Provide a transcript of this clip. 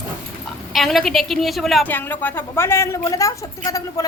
অ্যাংলোকে ডেকে নিয়ে এসে বলে অ্যাংলো কথা বলো, অ্যাংলো বলে দাও, সত্যি কথাগুলো বলে।